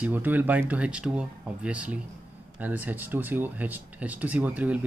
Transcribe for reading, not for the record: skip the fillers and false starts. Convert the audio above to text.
CO2 will bind to H2O obviously, and this H2CO3 will be